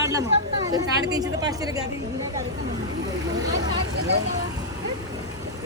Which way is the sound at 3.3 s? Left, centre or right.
Centre.